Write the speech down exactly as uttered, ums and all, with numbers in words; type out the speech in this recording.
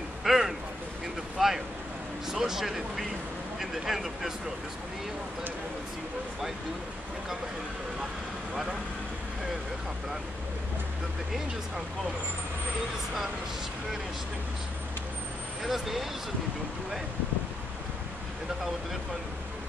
Burned in the fire. So shall it be in the end of this world. Dus wanneer je een black woman ziet of een white dude, je kan beginnen te lachen. Waarom? We gaan branden. De, de angels gaan komen. De angels gaan hun scheuren in stukjes. En als de angels het niet doen, doen wij het. En dan gaan we terug van.